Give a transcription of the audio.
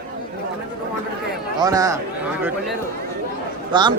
అవునా? Very good. Ram.